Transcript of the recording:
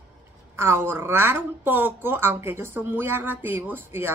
Ahorrar un poco, aunque ellos son muy ahorrativos y